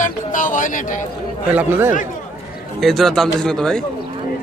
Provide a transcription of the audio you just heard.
তাহলে আপনাদের এই জোড়ার দাম চাইছেন কত ভাই?